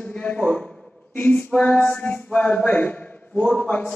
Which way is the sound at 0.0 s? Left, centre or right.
Left.